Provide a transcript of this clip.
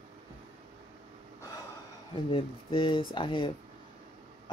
And then this, I have.